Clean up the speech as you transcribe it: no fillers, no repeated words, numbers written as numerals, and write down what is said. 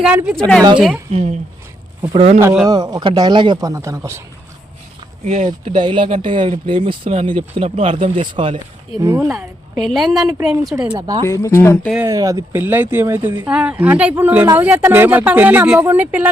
కనిపించుడే. ఇప్పుడు నువ్వు ఒక డైలాగ్ చెప్పన్న తన కోసం. ఇక డైలాగ్ అంటే నేను ప్రేమిస్తున్నాను అని చెప్తున్నప్పుడు నువ్వు అర్థం చేసుకోవాలి. నువ్వు పెళ్ళైన దాన్ని ప్రేమించుడేందబ్బా? ప్రేమించడం అంటే అది పెళ్ళి అయితే ఏమవుతుంది? అంటే ఇప్పుడు నువ్వు లవ్ చేస్తాను ప్రేమకి పెళ్ళికి- మొగుడిని పిల్లలు.